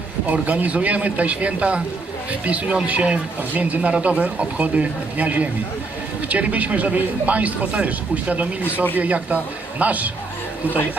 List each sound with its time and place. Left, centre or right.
0.4 s speech: right
8.6 s speech: left
9.0 s speech: right